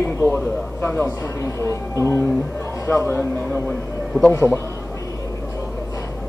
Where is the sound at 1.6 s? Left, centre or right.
Left.